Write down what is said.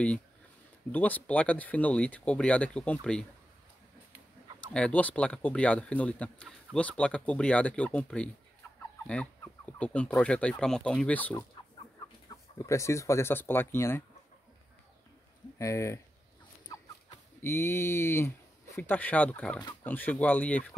Duas placas de fenolite cobreada que eu comprei. Duas placas cobreadas, fenolita. Duas placas cobreadas que eu comprei, né? Eu tô com um projeto aí para montar um inversor. Eu preciso fazer essas plaquinhas, né? E fui taxado, cara. Quando chegou ali, aí ficou.